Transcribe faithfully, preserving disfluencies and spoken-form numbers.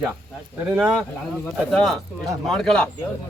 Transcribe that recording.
ಸರಿನಾ? ಆಯ್ತಾ? ಇಷ್ಟ್ ಮಾಡ್ಕೊಳ.